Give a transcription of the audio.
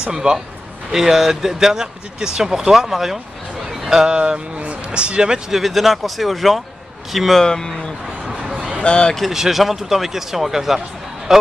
Ça me va. Et dernière petite question pour toi, Marion. Si jamais tu devais donner un conseil aux gens qui me... J'invente tout le temps mes questions, hein, comme ça.